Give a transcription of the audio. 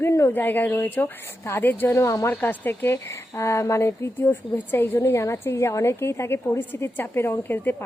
বিভিন্ন জায়গায় রয়েছে, তাদের জন্য আমার কাছ থেকে মানে প্রীতি ও শুভেচ্ছা এই জন্যই জানাচ্ছি যে অনেকেই থাকে পরিস্থিতির চাপে রং খেলতে।